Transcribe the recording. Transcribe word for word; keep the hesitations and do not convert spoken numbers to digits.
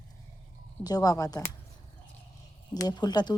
জবা পাতা, যে ফুলটা তুল।